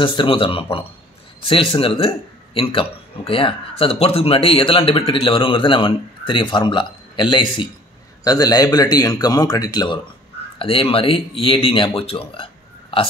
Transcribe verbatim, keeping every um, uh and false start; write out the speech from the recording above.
திரும்ப தரணும் பணம். சேல்ஸுங்கிறது இன்கம், ஓகேயா? ஸோ அது போகிறதுக்கு முன்னாடி எதெல்லாம் டெபிட் கிரெடிட்டில் வருங்கிறது நம்ம தெரியும். ஃபார்முலா எல்ஐசி, அதாவது லைபிலிட்டி இன்கமும் கிரெடிட்டில் வரும். அதே மாதிரி ஏடி ஞாபகம் வச்சுக்கோங்க.